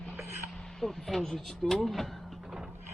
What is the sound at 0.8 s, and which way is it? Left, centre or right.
Speech, centre.